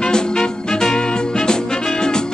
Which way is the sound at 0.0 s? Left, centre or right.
Left.